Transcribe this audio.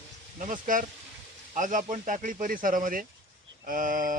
नमस्कार, आज आपण टाकळी परिसरामध्ये.